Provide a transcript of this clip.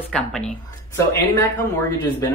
Company. So AnnieMac Home Mortgage has been